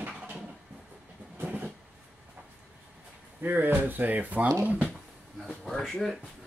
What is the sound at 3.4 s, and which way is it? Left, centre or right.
Speech, right.